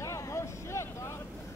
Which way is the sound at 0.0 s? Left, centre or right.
Left.